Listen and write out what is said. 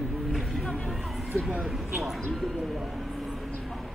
这个不错啊，这个。